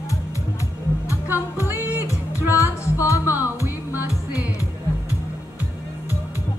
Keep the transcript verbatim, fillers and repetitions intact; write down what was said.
A complete transformer, we must say.